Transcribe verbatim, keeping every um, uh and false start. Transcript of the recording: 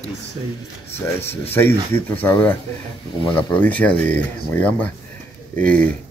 Seis, seis distritos ahora, como la provincia de Moyobamba. Eh,